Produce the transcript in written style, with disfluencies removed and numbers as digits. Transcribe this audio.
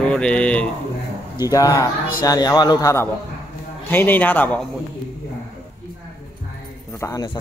တို့တွေ ဒီက ရှမ်းတွေ ဟို လုပ်ထားတာပေါ့၊ ထိန်းသိမ်းထားတာပေါ့ အမွေ။ ရနဲ့။